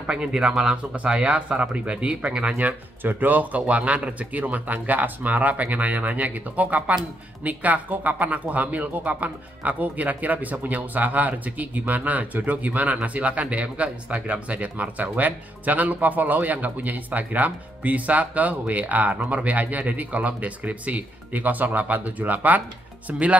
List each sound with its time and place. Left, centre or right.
0.0 s speech: centre
2.6 s speech: right